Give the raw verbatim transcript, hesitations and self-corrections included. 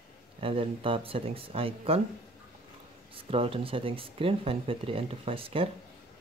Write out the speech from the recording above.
And then tap settings icon, scroll down settings screen, find battery and device care.